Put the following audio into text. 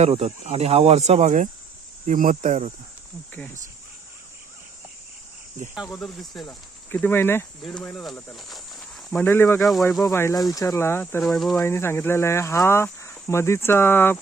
तयार होतात आणि हा वरचा भाग आहे, ही मध तयार होते. अगोदर दिसलेला. किती महिने? 1.5 महिना झाला त्याला. मंडळी बघा, वैभव भाईला विचारला तर वैभव भाईने सांगितलेलं आहे हा मधीचा.